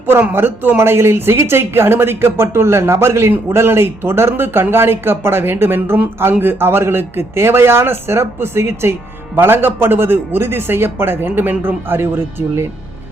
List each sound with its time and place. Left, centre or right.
0.2 s speech: right